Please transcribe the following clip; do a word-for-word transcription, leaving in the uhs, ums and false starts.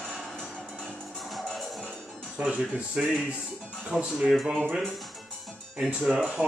So as you can see, he's constantly evolving into a